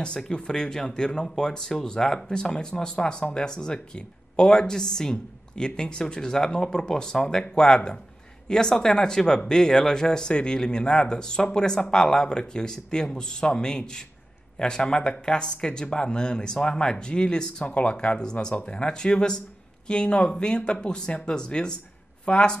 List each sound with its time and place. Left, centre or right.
0.3 s speech: centre